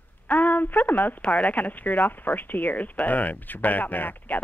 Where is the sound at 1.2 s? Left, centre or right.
Left.